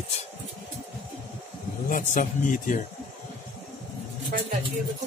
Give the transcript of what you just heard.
Lots of meat here.